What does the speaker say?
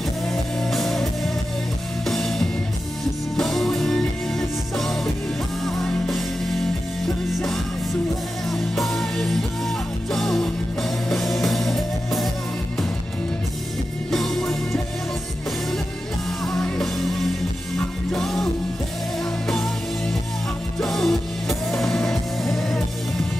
Just go and leave this all behind, 'cause I swear I don't care. If you were dead or still alive, I don't care. I don't care.